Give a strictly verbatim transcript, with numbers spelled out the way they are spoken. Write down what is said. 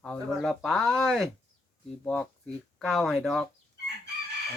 เอาลละไป สิบอกสิก้าวให้ดอก